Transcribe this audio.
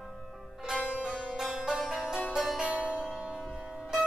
(no speech)